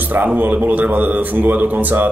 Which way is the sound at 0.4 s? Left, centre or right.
Right.